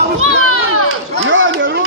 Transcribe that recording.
Леня,